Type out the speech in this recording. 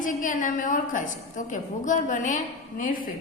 જગ્યા નામે ઓળખાય છે? તો કે ભૂગર્ભ અને નિર્ફિલ.